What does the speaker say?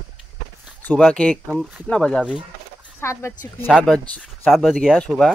सुबह के कम कितना बजा अभी? 7 बज चुकी है। 7 बज गया सुबह।